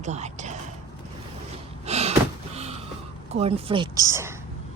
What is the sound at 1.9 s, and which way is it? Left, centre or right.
Door, centre.